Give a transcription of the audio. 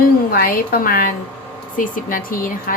นึ่งไว้ประมาณ 40 นาทีนะคะ